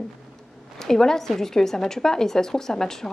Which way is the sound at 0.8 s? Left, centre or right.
Centre.